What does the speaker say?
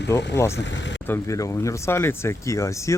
До власника автомобіля в універсалі. Це Kia Ceed.